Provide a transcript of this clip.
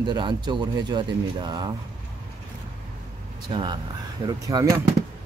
안쪽으로 해줘야 됩니다. 자, 이렇게 하면.